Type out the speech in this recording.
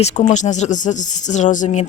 Можна зрозуміти.